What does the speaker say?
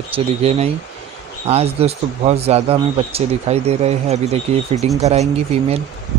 बच्चे दिखे नहीं। आज दोस्तों बहुत ज़्यादा हमें बच्चे दिखाई दे रहे हैं। अभी देखिए फिटिंग कराएंगी फीमेल।